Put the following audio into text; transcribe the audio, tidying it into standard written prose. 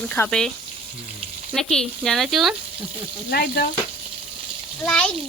খাবে নাকি জানাচুন? লাইক দাও। লাইক।